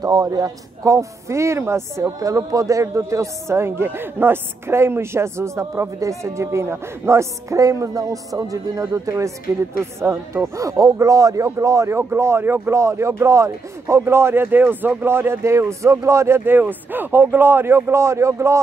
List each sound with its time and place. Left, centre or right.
0.0 s speech: right
2.0 s speech: right
12.0 s speech: right